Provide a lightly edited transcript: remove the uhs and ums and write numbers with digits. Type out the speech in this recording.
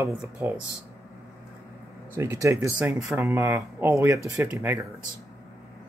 Double the pulse. So you could take this thing from all the way up to 50 megahertz.